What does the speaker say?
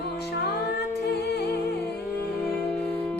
সাথে।